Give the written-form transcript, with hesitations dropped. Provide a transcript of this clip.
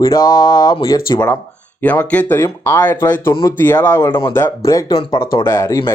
விடாமுயற்சி படம். நமக்கே தெரியும், 1997ஆவது வருடம் வந்த பிரேக் டவுன் படத்தோட ரீமேக்.